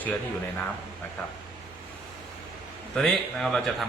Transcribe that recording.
ชื้อที่อยู่ในน้ำนะครับ ตัวนี้นะครับเราจะทำ